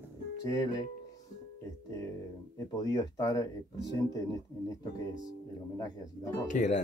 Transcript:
Chele, he podido estar presente en esto que es el homenaje a Zitarrosa. Qué grande.